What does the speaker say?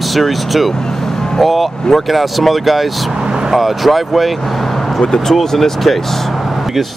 Series 2. All working out some other guy's driveway with the tools in this case. You can